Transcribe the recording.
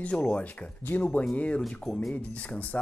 Fisiológica, de ir no banheiro, de comer, de descansar.